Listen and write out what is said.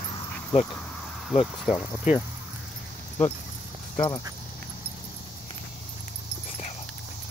Look. Look, Stella. Up here. Look, Stella. Stella.